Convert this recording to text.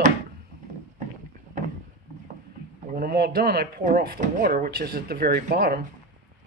When I'm all done, I pour off the water, which is at the very bottom.